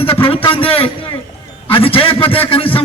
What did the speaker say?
ప్రభుత్వంది. అది చేయకపోతే కనీసం.